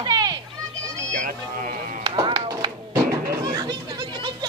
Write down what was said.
Gotcha.